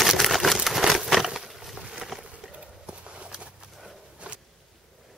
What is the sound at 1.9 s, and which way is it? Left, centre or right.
Boat, centre.